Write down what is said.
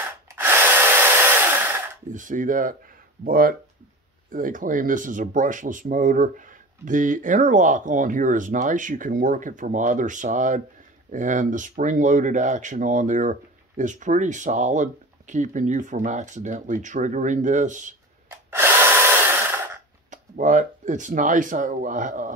You see that? But they claim this is a brushless motor. The interlock on here is nice. You can work it from either side, and the spring-loaded action on there is pretty solid, keeping you from accidentally triggering this. But it's nice. I